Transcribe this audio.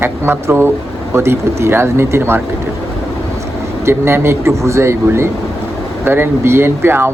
একমাত্র অধিপতি রাজনীতির মার্কেটের। কেমনে আমি একটু বুঝাই বলি। ধরেন বিএনপি।